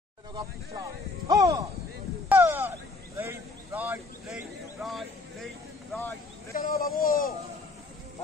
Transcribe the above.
Left, right, left, right, left, right. चलो बाबू।